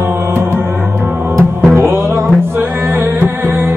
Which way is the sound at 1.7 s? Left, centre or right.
Right.